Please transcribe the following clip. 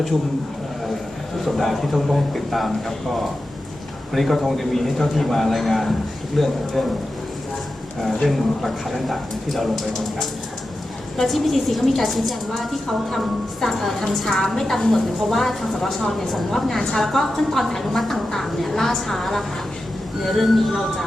ประชุม ทุกสัปดาห์ที่ต้องติดตามนะครับ ก็ วันนี้ก็คงจะมีให้เจ้าที่มารายงานทุกเรื่องเรื่องหลักฐานต่างๆที่เราลงไปดำเนินการ แล้วที่ PTC เขามีการชี้แจงว่าที่เขาทำช้าไม่ตามกำหนดเนี่ยเพราะว่าทางสตชเนี่ยส่งมอบงานช้าแล้วก็ขั้นตอนการอนุมัติต่างๆเนี่ยล่าช้าล่ะคะในเรื่องนี้เราจะ